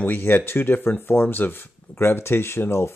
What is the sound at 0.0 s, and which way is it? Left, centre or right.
Speech, left.